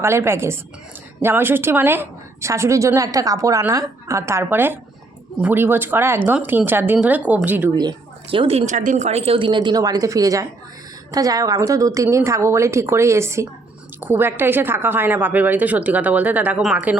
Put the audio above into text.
সকালের প্যাকেজ। জামাই ষষ্ঠী মানে শাশুড়ির জন্য একটা কাপড় আনা আর তারপরে ভুড়ি ভোজ করা, একদম 3-4 দিন ধরে কবজি ডুবিয়ে। কেউ 3-4 দিন করে, কেউ দিনের দিনও বাড়িতে ফিরে যায়। তা যাই হোক, আমি তো 2-3 দিন থাকবো বলে ঠিক করেই এসেছি। খুব একটা এসে থাকা হয় না বাপের বাড়িতে, সত্যি কথা বলতে। তা দেখো মাকে।